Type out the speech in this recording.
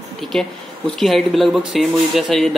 ठीक है, उसकी हाइट भी लगभग सेम हुई जैसा ये।